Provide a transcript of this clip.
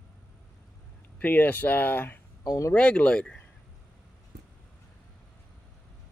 PSI on the regulator.